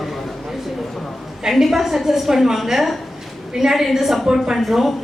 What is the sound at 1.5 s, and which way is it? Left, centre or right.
A woman's voice, centre.